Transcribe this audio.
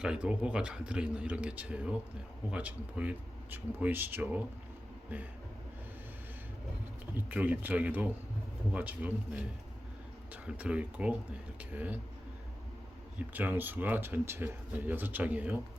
까지도 호가 잘 들어있는 이런 개체예요. 네, 호가 지금 보이시죠? 네. 이쪽 잎사귀도 호가 지금 잘 들어있고, 네, 이렇게 잎장수가 전체 6장이에요.